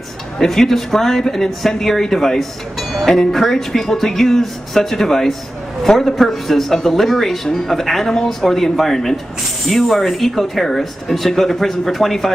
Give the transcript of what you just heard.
If you describe an incendiary device and encourage people to use such a device for the purposes of the liberation of animals or the environment, you are an ecoterrorist and should go to prison for 25